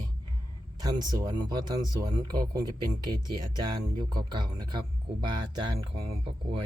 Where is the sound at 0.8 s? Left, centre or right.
Centre.